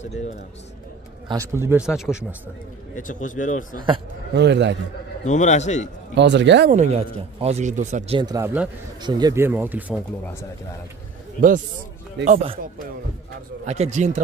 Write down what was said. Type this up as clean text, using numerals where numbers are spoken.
Beraveramiz. Hash pulni bersa qo'shmasdan. Necha qo'shib beraversin. Nomerni ayting. Nomer asha. Hozirgi bunga aytgan. Hozirgi do'stlar Gentra bilan shunga bemalol telefon qilaverasiz akalarim. Biz aka Gentra.